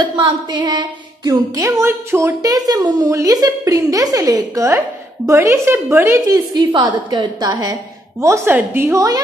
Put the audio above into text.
मांगते हैं, क्योंकि वो एक छोटे से मामूली से परिंदे से लेकर बड़ी से बड़ी चीज की हिफाजत करता है, वो सर्दी हो या।